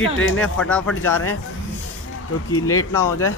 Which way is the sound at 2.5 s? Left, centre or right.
Centre.